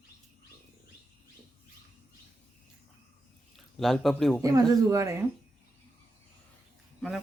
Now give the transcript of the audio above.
लाल पापडी ओपन. हे माझं जुगाड आहे हं. मला.